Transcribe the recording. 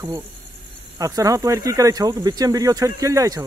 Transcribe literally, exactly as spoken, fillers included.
देखबो। अक्सर हाँ तोहर की करै छौ कि बीचे में वीडियो छोड़ि के चलि जाइ छौ।